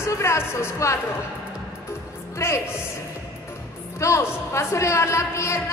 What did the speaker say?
Sus brazos, 4, 3, 2, vas a elevar la pierna.